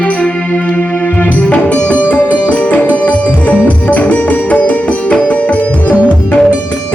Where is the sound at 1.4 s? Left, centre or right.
Left.